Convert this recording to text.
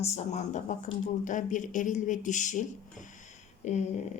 Zamanda bakın burada bir eril ve dişil.